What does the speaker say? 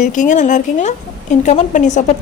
இருக்கீங்க? நல்லா இருக்கீங்களா? என் கமெண்ட் பண்ணி சப்போர்ட்.